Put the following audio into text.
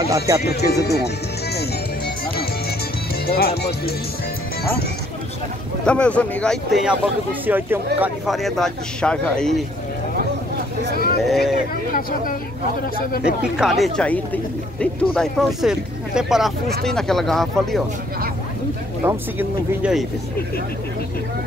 Aqui a turquesa do homem. Então, meus amigos, aí tem a banca do senhor, aí tem um bocado de variedade de chave aí. Tem picarete aí, tem tudo aí pra você. Tem parafuso, tem naquela garrafa ali, ó. Vamos seguindo no vídeo aí, pessoal.